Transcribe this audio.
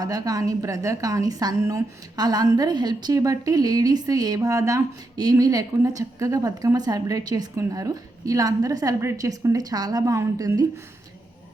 కానీ బ్రదర్ కానీ సన్ను అలా అందరూ హెల్ప్ చేయబట్టి లేడీస్ ఏ బాధ ఏమీ లేకుండా చక్కగా బతుకమ్మ సెలబ్రేట్ చేసుకున్నారు. ఇలా అందరూ సెలబ్రేట్ చేసుకుంటే చాలా బాగుంటుంది.